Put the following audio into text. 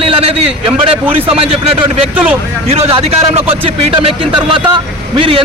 అనేది వెంబడే పూరిస్తామని చెప్పినటువంటి వ్యక్తులు ఈరోజు అధికారంలోకి వచ్చి పీఠం ఎక్కిన తర్వాత మీరు.